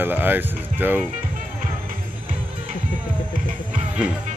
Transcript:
Ice is dope.